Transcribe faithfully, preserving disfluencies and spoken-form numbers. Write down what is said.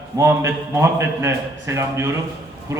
Muhabbet, muhabbetle selamlıyorum.